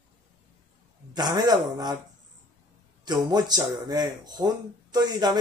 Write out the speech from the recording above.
ダメだろうなって思っちゃうよね。本当にダメ。